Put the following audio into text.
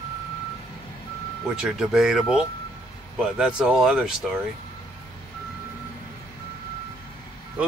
Which are debatable, but that's a whole other story.